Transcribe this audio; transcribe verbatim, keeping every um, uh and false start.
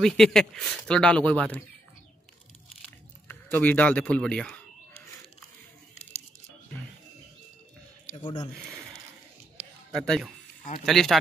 चलो डालो, कोई बात नहीं। तो भी डाल दे फुल बढ़िया। चलिए स्टार्ट।